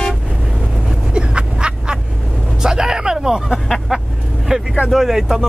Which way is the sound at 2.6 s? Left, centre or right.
Centre.